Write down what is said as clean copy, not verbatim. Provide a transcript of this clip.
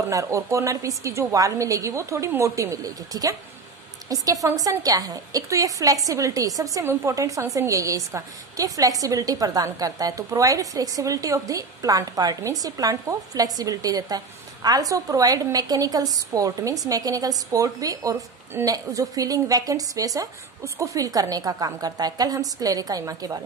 और corner piece की जो वाल मिलेगी वो थोड़ी मोटी मिलेगी, ठीक है। इसके फंक्शन क्या है? एक तो ये फ्लेक्सिबिलिटी, सबसे इंपॉर्टेंट फंक्शन यही है इसका कि फ्लेक्सिबिलिटी प्रदान करता है। तो provide flexibility of the plant part means ये प्लांट को फ्लेक्सिबिलिटी देता है। Also provide mechanical support means mechanical support भी और जो feeling vacant space है उसको फिल करने का काम करता है। कल हम स्क्लेरेकाइमा के बारे में।